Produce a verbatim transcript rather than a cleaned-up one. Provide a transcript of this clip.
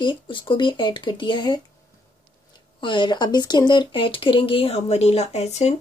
उसको भी ऐड कर दिया है। और अब इसके अंदर ऐड करेंगे हम वनीला एसेंस।